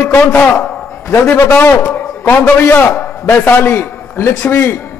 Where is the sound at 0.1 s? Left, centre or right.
Left.